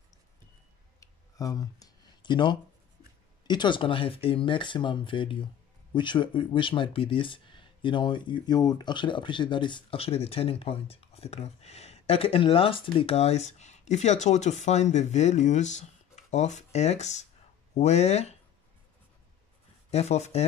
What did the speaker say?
You know, it was going to have a maximum value, which might be this. You know, you would actually appreciate that it's actually the turning point of the graph. Okay, and lastly, guys, if you are told to find the values of x where f of